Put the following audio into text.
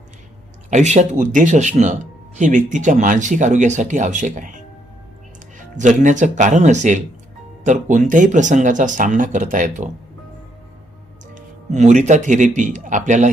आयुष्यात उद्देश असणं हे व्यक्तीच्या मानसिक आरोग्यासाठी आवश्यक आहे. जगण्याचं कारण असेल तर कोणत्याही प्रसंगाचा सामना करता येतो. मोरिता थेरपी आपल्याला.